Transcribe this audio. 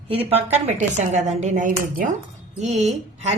ఇది పక్కన పెట్టేసాం కదండి నైవేద్యం. ఈ